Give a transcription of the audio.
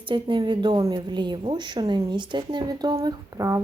Містять невідомі, вліву, що не містять невідомих, вправо.